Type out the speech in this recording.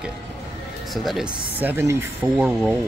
So that is 74 rolls.